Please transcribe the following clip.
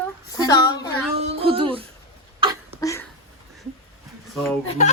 Savrulur. Kudur. Savrulur.